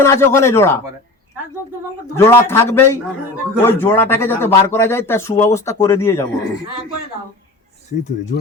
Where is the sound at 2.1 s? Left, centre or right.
Centre.